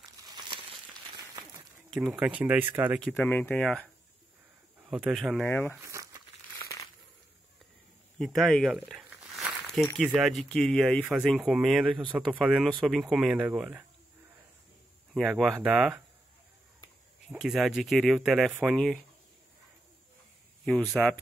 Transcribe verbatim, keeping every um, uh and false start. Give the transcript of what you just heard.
Aqui no cantinho da escada aqui também tem a outra janela. E tá aí, galera. Quem quiser adquirir aí, fazer encomenda, que eu só tô fazendo sob encomenda agora. E aguardar. Quem quiser adquirir, o telefone e o zap.